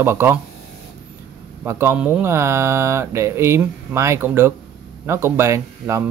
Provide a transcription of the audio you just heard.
Bà con. Bà con muốn để im mai cũng được, nó cũng bền, làm.